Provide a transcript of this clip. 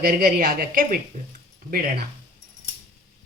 ಗರಿಗರಿ ಆಗೋಕ್ಕೆ ಬಿಡೋಣ.